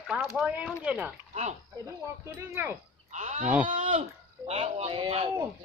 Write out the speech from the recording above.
ปลาพอไงมันเย็นอ่ะ อ้าว ปลาดุกออกตัวนึงแล้ว เอา ปลาออกแล้ว